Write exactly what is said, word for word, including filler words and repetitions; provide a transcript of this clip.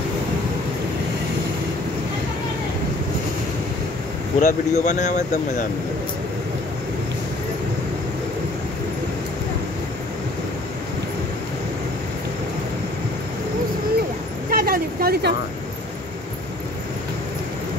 पूरा वीडियो बनाया हुआ है तब मजा मिलेगा। चल जल्दी जल्दी चल। हाँ।